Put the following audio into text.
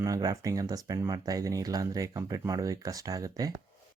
Grafting ಅಂತ spend ಮಾಡ್ತಾ ಇದ್ದೀನಿ, ಇಲ್ಲಾಂದರೆ ಕಂಪ್ಲೀಟ್ ಮಾಡೋದಕ್ಕೆ ಕಷ್ಟ ಆಗುತ್ತೆ.